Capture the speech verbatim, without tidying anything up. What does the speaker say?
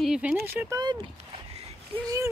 Did you finish it, bud? Did you